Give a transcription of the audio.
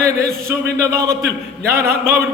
യേശുവിന്റെ നാമത്തിൽ ഞാൻ ആത്മാവിൽ.